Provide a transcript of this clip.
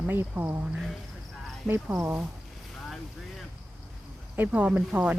ไม่พอนะ ไม่พอ ไอ้พอมันพอ